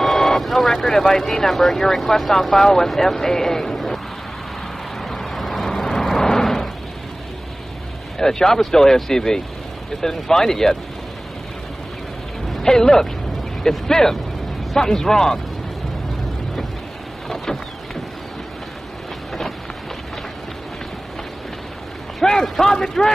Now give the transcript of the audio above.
No record of ID number. Your request on file with FAA. Yeah, the chopper's still here, CB. Guess they didn't find it yet. Hey, look! It's Bibb. Something's wrong. Tramp's caught in the drain!